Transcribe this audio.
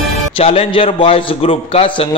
Challenger boys group का संग।